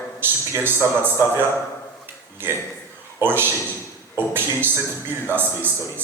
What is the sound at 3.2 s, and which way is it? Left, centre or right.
A man's voice, right.